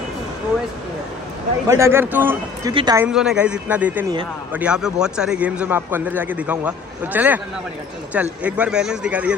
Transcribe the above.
But अगर तू, क्योंकि टाइम जोन है गाइस, इतना देते नहीं है, बट यहाँ पे बहुत सारे गेम्स है, मैं आपको अंदर जाके दिखाऊंगा। तो चले चल एक बार बैलेंस दिखा दे।